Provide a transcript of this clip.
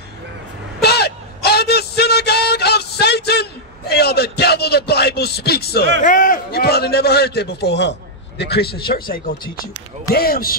But are the synagogue of Satan. They are the devil the Bible speaks of. You probably never heard that before, huh? The Christian church ain't gonna teach you. Damn sure.